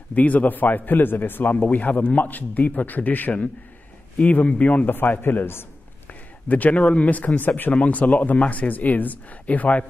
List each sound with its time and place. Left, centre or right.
0.1 s a man's voice: left
6.0 s a man's voice: left